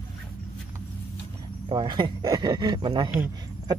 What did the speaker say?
Các bạn mình nói ít.